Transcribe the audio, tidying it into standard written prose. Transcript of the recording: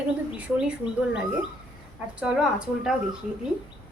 কিন্তু ভীষণই সুন্দর লাগে। আর চলো আঁচলটাও দেখিয়ে দিই।